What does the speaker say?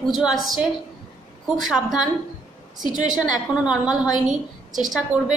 পুজো আসছে, খুব সাবধান, সিচুয়েশান এখনও নর্মাল হয়নি, চেষ্টা করবেন।